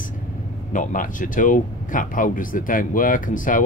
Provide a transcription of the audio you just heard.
Not much at all, cup holders that don't work and so